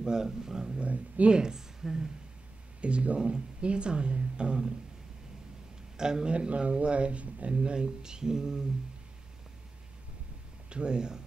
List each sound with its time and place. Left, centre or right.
0.0 s speech: centre
0.8 s speech: right
1.3 s a woman's voice: centre
2.8 s speech: right
5.9 s speech: centre
6.3 s speech: right
10.7 s speech: right